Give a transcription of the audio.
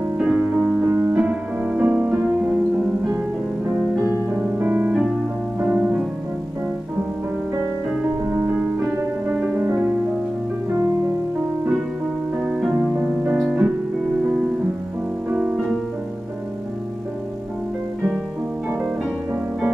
(no speech)